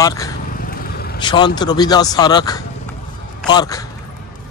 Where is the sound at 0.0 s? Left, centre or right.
Centre.